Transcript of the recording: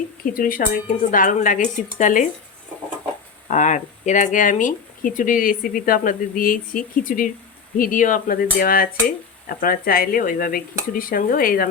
খিচুড়ির সঙ্গে কিন্তু দারুণ লাগে শীতকালে। আর এর আগে আমি খিচুড়ির রেসিপি তো আপনাদের দিয়েইছি, খিচুড়ির ভিডিও আপনাদের দেওয়া আছে, আপনারা চাইলে ওইভাবে খিচুড়ির সঙ্গেও এই রান্না।